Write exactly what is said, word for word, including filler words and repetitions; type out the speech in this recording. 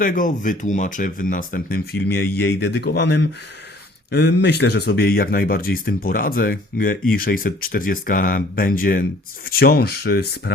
Którego wytłumaczę w następnym filmie jej dedykowanym. Myślę, że sobie jak najbardziej z tym poradzę i sześćset czterdzieści będzie wciąż sprawna.